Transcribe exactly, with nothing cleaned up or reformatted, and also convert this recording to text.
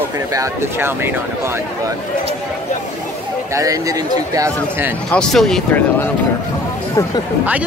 About the chow mein on a bun, but that ended in two thousand ten. I'll still eat there though. I don't care. I just.